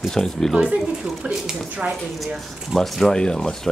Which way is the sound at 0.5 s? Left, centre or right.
Centre.